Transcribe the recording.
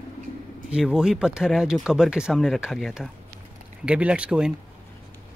ये वही पत्थर है जो कब्र के सामने रखा गया था। Gabby, let's go in.